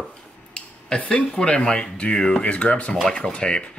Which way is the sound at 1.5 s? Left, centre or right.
Left.